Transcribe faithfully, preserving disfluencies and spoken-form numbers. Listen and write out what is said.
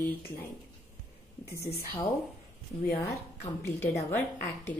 Line. This is how we are completed our activity.